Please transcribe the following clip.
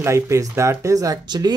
Lipase, that is actually